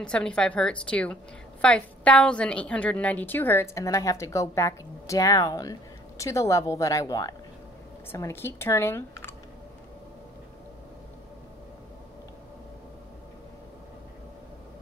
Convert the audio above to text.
75 hertz to 5,892 hertz, and then I have to go back down to the level that I want. So I'm going to keep turning.